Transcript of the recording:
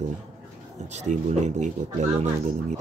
At stable na yung pag-ikot, lalo na gagamitin.